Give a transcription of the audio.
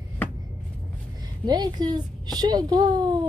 Next is Suga.